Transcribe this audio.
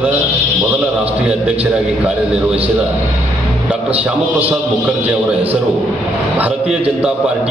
ಮೊದಲ ರಾಷ್ಟ್ರೀಯ ಅಧ್ಯಕ್ಷರಾಗಿ ಕಾರ್ಯನಿರ್ವಹಿಸಿದ ಡಾಕ್ಟರ್ ಶ್ಯಾಮಪ್ರಸಾದ್ ಮುಖರ್ಜಿ ಅವರ ಹೆಸರು ಭಾರತೀಯ ಜನತಾ ಪಾರ್ಟಿ.